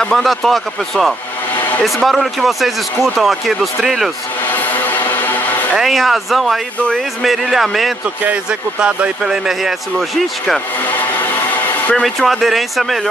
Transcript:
A banda toca, pessoal. Esse barulho que vocês escutam aqui dos trilhos é em razão aí do esmerilhamento que é executado aí pela MRS Logística, permite uma aderência melhor.